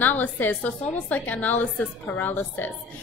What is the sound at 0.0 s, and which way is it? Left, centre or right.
A woman's voice, left.